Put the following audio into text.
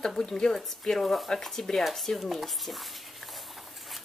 Это будем делать с 1 октября все вместе.